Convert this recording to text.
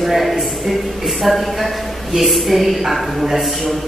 Una estática y estéril acumulación.